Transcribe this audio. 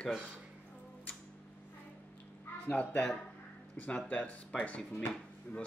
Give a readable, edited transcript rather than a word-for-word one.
Because it's not that spicy for me. It was.